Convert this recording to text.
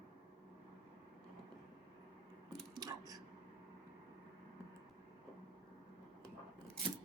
Ouch.